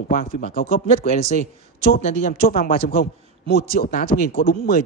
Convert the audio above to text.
Quang phiên bản cao cấp nhất của EDC. Chốt nhắn tin em, chốt vang 3.0, 1.800.000 có đúng 10.